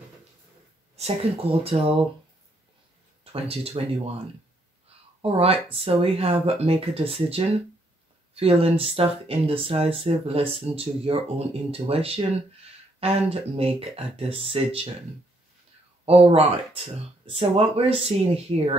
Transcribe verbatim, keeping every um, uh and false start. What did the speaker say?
Second quarter twenty twenty-one. All right, so we have make a decision, feeling stuck, indecisive, listen to your own intuition and make a decision. All right, so what we're seeing here